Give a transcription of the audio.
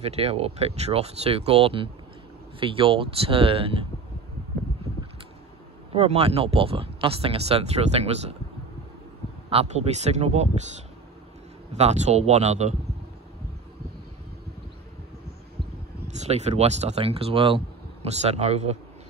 Video or picture off to Gordon for your turn. Or I might not bother. Last thing I sent through, I think, was Appleby signal box. That or one other. Sleaford West, I think, as well, was sent over.